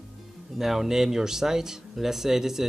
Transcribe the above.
Now name your site. Let's say this